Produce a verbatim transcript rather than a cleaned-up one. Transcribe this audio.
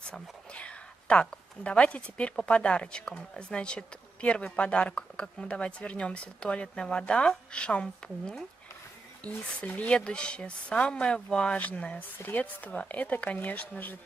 Так, давайте теперь по подарочкам. Значит, первый подарок, как мы давайте вернемся, туалетная вода, шампунь. И следующее, самое важное средство, это, конечно же,